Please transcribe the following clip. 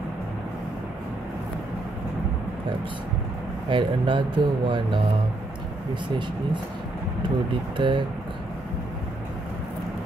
Apps. And another one usage is to detect.